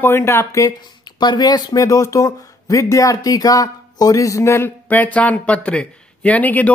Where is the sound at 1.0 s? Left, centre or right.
Left.